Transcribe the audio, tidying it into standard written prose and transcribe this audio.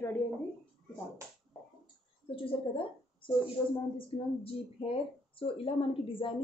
Ready అయింది. So చూసారు కదా, సో ఈరోజు మనం తీసుకున్నాం jeep hair. So ఇలా మనకి డిజైనింగ్.